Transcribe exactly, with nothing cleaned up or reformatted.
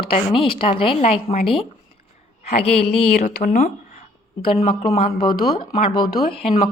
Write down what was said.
ಇದ್ದೀನಿ. ಇಷ್ಟ ಆದರೆ ಲೈಕ್ ಮಾಡಿ. ಹಾಗೆ ಇಲ್ಲಿ ಈ ವ್ರತವನ್ನು ಗಂಡು ಮಕ್ಕಳು ಮಾಡ್ಬೋದು ಮಾಡ್ಬೋದು ಹೆಣ್ಮಕ್ಳು.